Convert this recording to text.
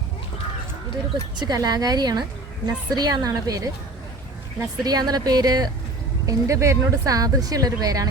ഇതൊരു കൊച്ചു കലാകാരിയാണ്. നസ്രിയ എന്നാണ് പേര്. നസ്രിയ എന്നുള്ള പേര് എന്റെ പേരിനോട് സാദൃശ്യമുള്ളൊരു പേരാണ്.